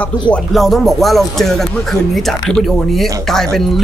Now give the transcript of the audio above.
ครับทุกคนเราต้องบอกว่าเราเจอกันเมื่อคืนนี้จากคลิปวิดีโอนี้กลายเป็น